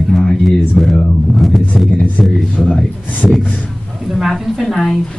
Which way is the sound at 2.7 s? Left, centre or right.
Left.